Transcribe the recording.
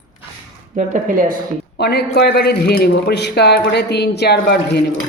জলটা ফেলে আসছি। অনেক কয়বারই ধুয়ে নেব, পরিষ্কার করে 3-4 বার ধুয়ে নেব।